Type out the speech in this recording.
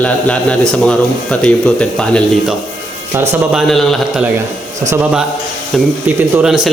Lahat natin sa mga room, pati yung fluted panel dito. Para sa baba na lang lahat talaga. So sa baba, pipintura na sila.